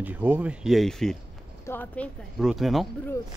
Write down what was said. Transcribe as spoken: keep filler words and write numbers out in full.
Land Rover. E aí, filho? Top, hein, pai? Bruto, né não? Bruto.